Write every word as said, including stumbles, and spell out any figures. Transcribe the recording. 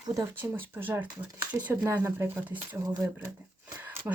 Буде в чимось пожертвувати. Щось одне, наприклад, із цього вибрати.